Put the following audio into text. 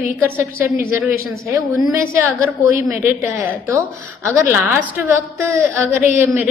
Weaker section reservations है, उनमें से अगर कोई मेरिट है तो अगर लास्ट वक्त अगर ये।